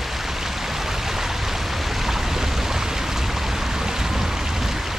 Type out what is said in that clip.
(no speech)